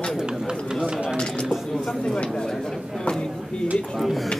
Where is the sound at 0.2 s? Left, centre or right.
Centre.